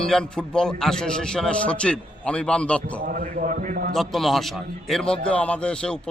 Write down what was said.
Indian football অ্যাসোসিয়েশনের সচিব অনির্বাণ দত্ত মহাশয়। এর মধ্যেও আমাদের এসে।